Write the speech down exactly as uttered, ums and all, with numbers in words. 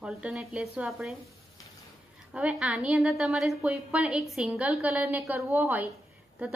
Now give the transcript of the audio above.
Alternate લેશું આપણે. હવે આની અંદર તમારે કોઈ પણ એક સિંગલ કલરને કરવો હોય તો.